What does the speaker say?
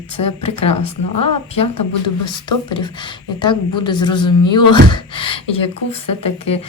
Це прекрасно. А п'ята буде без стоперів, і так буде зрозуміло, яку все-таки.